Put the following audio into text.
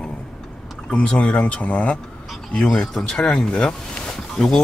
음성이랑 전화 이용했던 차량인데요. 요거.